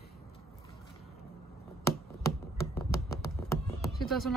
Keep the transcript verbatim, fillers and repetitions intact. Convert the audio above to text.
Sitten tässä on.